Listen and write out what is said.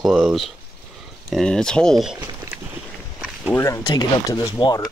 Close. And it's whole. We're going to take it up to this water.